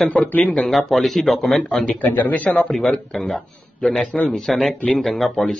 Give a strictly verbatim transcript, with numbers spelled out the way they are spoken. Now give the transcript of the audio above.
For Clean Ganga policy document on the conservation of river Ganga. जो national mission है clean Ganga policy.